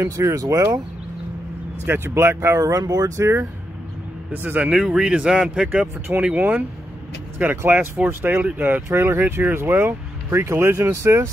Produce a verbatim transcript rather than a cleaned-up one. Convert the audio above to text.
Here as well. It's got your black power run boards here. This is a new redesigned pickup for twenty-one. It's got a class four uh, trailer hitch here as well. Pre-collision assist.